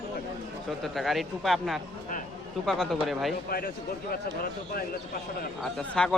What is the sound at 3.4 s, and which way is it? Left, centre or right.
Speech, left.